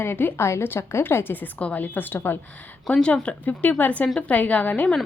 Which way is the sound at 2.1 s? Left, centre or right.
Left.